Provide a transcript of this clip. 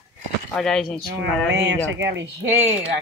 Olha aí, gente, que maravilha. Chega ligeira.